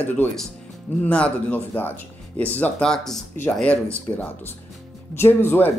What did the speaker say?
L2. Nada de novidade. Esses ataques já eram esperados. James Webb.